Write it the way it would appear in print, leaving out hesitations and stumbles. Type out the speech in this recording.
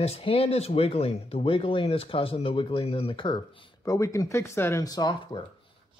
His hand is wiggling. The wiggling is causing the wiggling in the curve, but we can fix that in software.